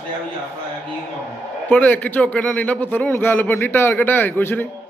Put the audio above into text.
پر اک چوکے نال نہیں نا پتر ہن گل بننی، ٹارگٹ ہے ای کچھ نہیں۔